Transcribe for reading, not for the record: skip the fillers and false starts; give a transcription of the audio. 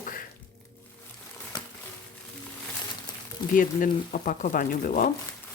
W jednym opakowaniu było.